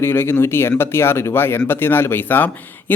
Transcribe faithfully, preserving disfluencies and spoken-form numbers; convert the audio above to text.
ഒരു കിലോയ്ക്ക് നൂറ്റി എൺപത്തി ആറ് രൂപ എൺപത്തിനാല് പൈസ.